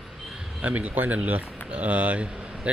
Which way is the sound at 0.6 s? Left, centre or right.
Right.